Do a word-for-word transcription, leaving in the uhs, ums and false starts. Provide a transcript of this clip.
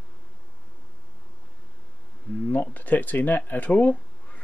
Not detecting that at all.